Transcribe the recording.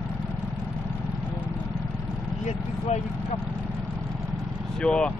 Нет, ты своими Все.